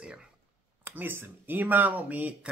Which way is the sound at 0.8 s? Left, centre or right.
Right.